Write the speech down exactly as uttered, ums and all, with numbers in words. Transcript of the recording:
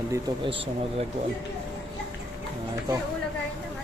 Dito guys, sa matatagpuan. Ah, ito.